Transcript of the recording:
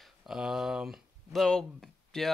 Though, yeah,